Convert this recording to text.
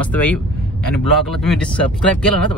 मस्त बाई. आणि ब्लॉगला तुम्ही सबस्क्राईब केलं ना तर.